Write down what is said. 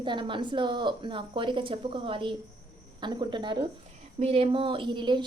తన మనసులో నా కోరిక చెప్పుకోవాలి అనుకుంటున్నారు. మీరేమో ఈ రిలేషన్.